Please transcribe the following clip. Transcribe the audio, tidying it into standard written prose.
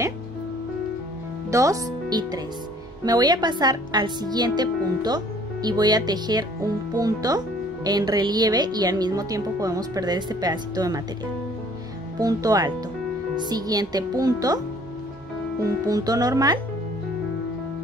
2 y 3. Me voy a pasar al siguiente punto y voy a tejer un punto en relieve y al mismo tiempo podemos perder este pedacito de material. Punto alto. Siguiente punto, un punto normal.